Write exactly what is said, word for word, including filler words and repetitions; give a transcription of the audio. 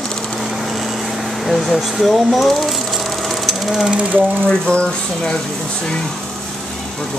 There's our still mode, and then we go in reverse, and as you can see, we're going.